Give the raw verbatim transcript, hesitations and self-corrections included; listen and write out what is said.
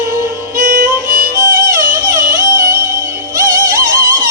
(no speech)